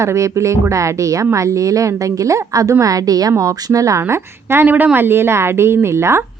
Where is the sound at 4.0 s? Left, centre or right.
Right.